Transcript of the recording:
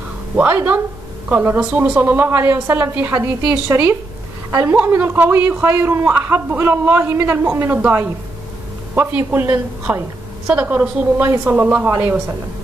وأيضا قال الرسول صلى الله عليه وسلم في حديثه الشريف: المؤمن القوي خير وأحب إلى الله من المؤمن الضعيف، وفي كل خير. صدق رسول الله صلى الله عليه وسلم.